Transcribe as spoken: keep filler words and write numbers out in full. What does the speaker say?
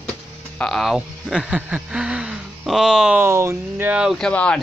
Uh-oh. Oh no, come on.